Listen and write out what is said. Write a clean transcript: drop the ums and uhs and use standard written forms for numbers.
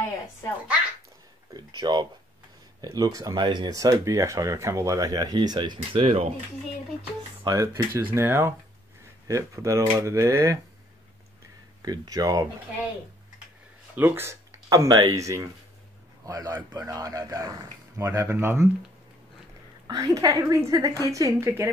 Herself. Good job. It looks amazing. It's so big, actually. I'm going to come all the way back out here so you can see it all. Did you see the pictures? I have pictures now. Yep, put that all over there. Good job. Okay. Looks amazing. I like banana, Dad. What happened, Mum? I came into the kitchen to get a